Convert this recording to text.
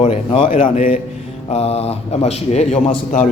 တယ်နော်အဲ့ဒါနဲ့အမှရှိတယ်ရောမစစ်သား။